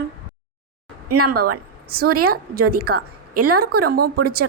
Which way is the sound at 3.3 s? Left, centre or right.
Right.